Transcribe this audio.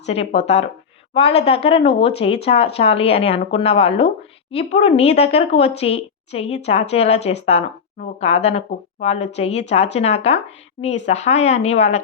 ఆశ్చర్యపోతారు. వాళ్ళ దగ్గర నువ్వు చెయ్యి చాచాలి అని అనుకున్న వాళ్ళు ఇప్పుడు నీ దగ్గరకు వచ్చి చెయ్యి చాచేలా చేస్తాను. నువ్వు కాదనకు. వాళ్ళు చెయ్యి చాచినాక నీ సహాయాన్ని వాళ్ళ.